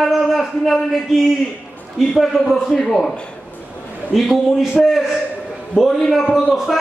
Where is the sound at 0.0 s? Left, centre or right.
Centre.